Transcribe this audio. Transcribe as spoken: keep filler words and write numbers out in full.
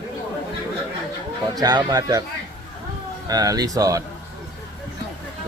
ตอนเช้ามาจาก อ่ารีสอร์ท